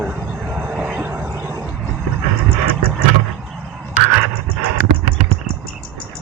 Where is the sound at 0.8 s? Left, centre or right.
Centre.